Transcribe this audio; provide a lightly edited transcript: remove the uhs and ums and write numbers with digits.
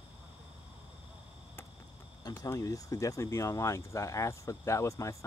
I'm telling you, this could definitely be online because I asked for, that was my sign.